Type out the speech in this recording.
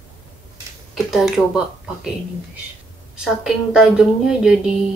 Kita coba pakai ini guys. Saking tajamnya jadi.